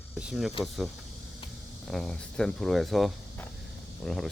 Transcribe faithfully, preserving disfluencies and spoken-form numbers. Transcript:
십육 코스 어, 스탬프로 해서 오늘 하루.